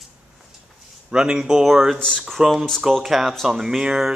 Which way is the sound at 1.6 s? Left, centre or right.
Centre.